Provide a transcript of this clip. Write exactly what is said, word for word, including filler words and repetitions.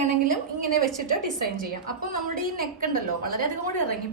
വേണമെങ്കിലും ഇങ്ങനെ വെച്ചിട്ട് ഡിസൈൻ ചെയ്യാം. അപ്പം നമ്മുടെ ഈ നെക്ക് ഉണ്ടല്ലോ, വളരെയധികം കൂടി ഇറങ്ങി.